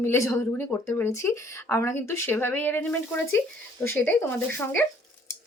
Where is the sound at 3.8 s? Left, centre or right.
Left.